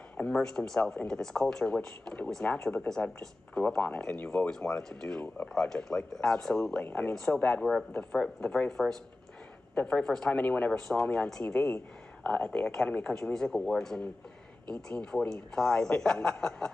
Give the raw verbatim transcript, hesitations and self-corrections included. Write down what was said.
Immersed himself into this culture, which it was natural because I just grew up on it. And you've always wanted to do a project like this. Absolutely. I mean, so bad we're the, fir- the very first, the very first time anyone ever saw me on T V uh, at the Academy of Country Music Awards in eighteen forty-five, I think.